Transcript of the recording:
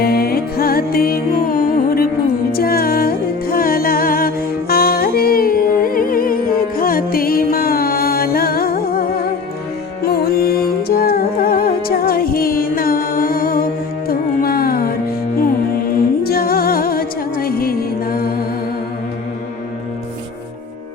এক হাতে মোর পূজার থালা, আরে হাতে মালা, মন যা চাহে নাও, তোমার মন যা চাহে নাও।